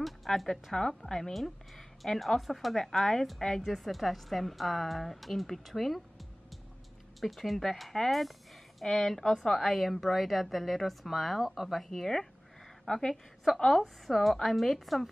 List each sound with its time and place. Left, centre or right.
0.0 s music: centre
0.7 s a woman's voice: centre
7.2 s a woman's voice: centre
13.1 s a woman's voice: centre